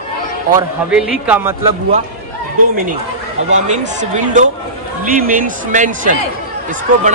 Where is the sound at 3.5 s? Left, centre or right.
Centre.